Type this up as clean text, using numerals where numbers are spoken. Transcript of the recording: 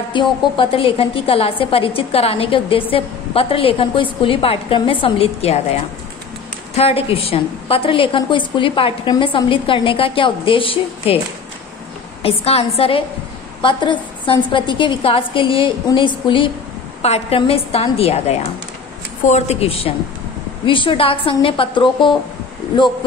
विद्यार्थियों को पत्र लेखन की कला से परिचित कराने के उद्देश्य से पत्र लेखन को स्कूली पाठ्यक्रम में सम्मिलित किया गया। थर्ड क्वेश्चन, पत्र लेखन को स्कूली पाठ्यक्रम में सम्मिलित करने का क्या उद्देश्य है? इसका आंसर है पत्र संस्कृति के विकास के लिए उन्हें स्कूली पाठ्यक्रम में स्थान दिया गया। फोर्थ क्वेश्चन, विश्व डाक संघ ने पत्रों को लोकप्रिय।